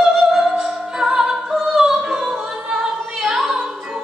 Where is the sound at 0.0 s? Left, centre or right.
Centre.